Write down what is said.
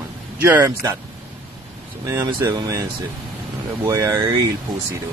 Germs that. So me and myself, man say, the boy a real pussy though.